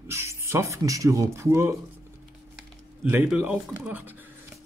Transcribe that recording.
Soften Styropor-Label aufgebracht.